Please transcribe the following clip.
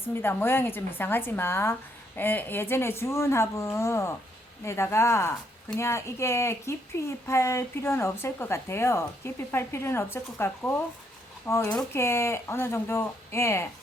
모양이 좀 이상하지만 예전에 주운 화분에다가 그냥 이게 깊이 팔 필요는 없을 것 같아요. 깊이 팔 필요는 없을 것 같고, 요렇게 어느 정도, 예.